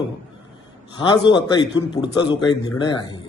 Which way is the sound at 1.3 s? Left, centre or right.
Centre.